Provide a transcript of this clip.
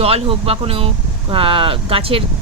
জল হোক বা কোনো গাছের।